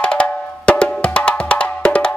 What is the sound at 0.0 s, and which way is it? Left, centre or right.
Music, left.